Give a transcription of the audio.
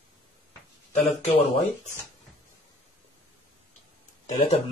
3 كور white، 3 blue.